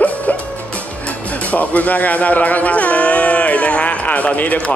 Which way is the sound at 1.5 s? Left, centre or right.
Left.